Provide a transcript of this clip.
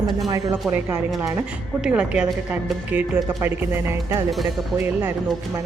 സംബന്ധമായിട്ടുള്ള കുറേ കാര്യങ്ങളാണ്. കുട്ടികളൊക്കെ അതൊക്കെ കണ്ടും കേട്ടുമൊക്കെ പഠിക്കുന്നതിനായിട്ട് അതിൽ കൂടെയൊക്കെ പോയി എല്ലാവരും നോക്കി.